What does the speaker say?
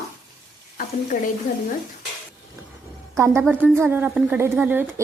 आपण कढईत घालूयात. कांदा परतून झाल्यावर आपण कढईत घालूयात.